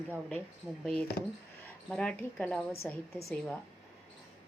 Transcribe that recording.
गावडे, मुंबई येथून मराठी कला व साहित्य सेवा.